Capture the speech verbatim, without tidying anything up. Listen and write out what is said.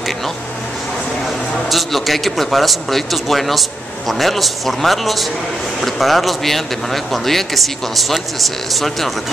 Que no. Entonces lo que hay que preparar son proyectos buenos, ponerlos, formarlos, prepararlos bien, de manera que cuando digan que sí, cuando suelten, se suelten los recursos.